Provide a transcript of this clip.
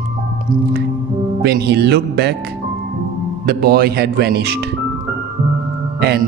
When he looked back, the boy had vanished, and